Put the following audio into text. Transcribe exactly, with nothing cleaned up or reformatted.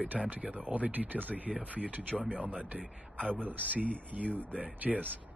Time together. All the details are here for you to join me on that day. I will see you there. Cheers.